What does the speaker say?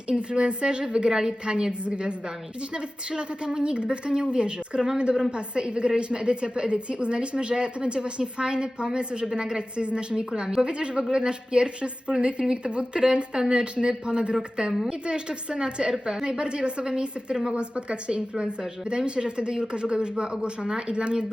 Influencerzy wygrali Taniec z Gwiazdami. Przecież nawet 3 lata temu nikt by w to nie uwierzył. Skoro mamy dobrą pasę i wygraliśmy edycja po edycji, uznaliśmy, że to będzie właśnie fajny pomysł, żeby nagrać coś z naszymi kulami. Bo wiecie, że w ogóle nasz pierwszy wspólny filmik to był trend taneczny ponad rok temu. I to jeszcze w Senacie RP. Najbardziej losowe miejsce, w którym mogą spotkać się influencerzy. Wydaje mi się, że wtedy Julka Żugaj już była ogłoszona i dla mnie